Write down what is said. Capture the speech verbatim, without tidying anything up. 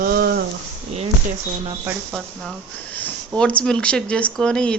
ఏంటి Sona పడిపోతున్నావు? Oats milk shake చేసుకొని.